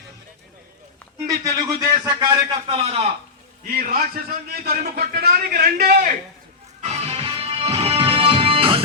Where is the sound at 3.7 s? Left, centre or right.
Right.